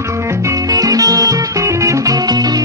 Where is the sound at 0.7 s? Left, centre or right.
Right.